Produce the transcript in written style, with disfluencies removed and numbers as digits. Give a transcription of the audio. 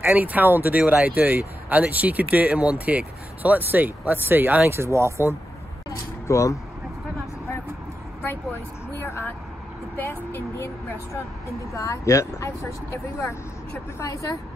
Any talent to do what I do, and that she could do it in one take. So let's see, let's see. I think she's waffling. Go on. Right, boys, we are at the best Indian restaurant in Dubai. Yeah. I've searched everywhere. TripAdvisor.